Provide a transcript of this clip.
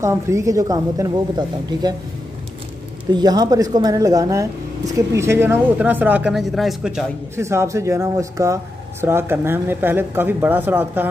काम फ्री के जो काम होते हैं ना वो बताता हूँ, ठीक है। तो यहाँ पर इसको मैंने लगाना है, इसके पीछे जो है ना वो उतना सुराख करना है जितना इसको चाहिए, उस हिसाब से जो है ना वो इसका सुराख करना है। हमने पहले काफ़ी बड़ा सुराख था।